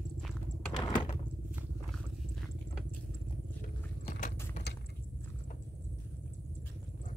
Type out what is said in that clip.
(no speech)